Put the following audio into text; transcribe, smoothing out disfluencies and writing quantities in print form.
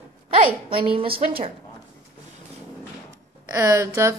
Hi, my name is Winter.